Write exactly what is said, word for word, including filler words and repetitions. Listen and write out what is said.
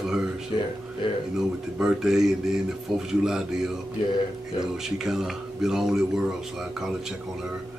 For her. So, Yeah, yeah. You know, with the birthday and then the fourth of July deal. Yeah, You know, she kind of been on the world, so I call and check on her.